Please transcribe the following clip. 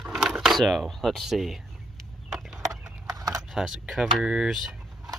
So, let's see. Plastic covers.